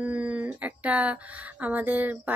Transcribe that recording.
একটা আমাদের।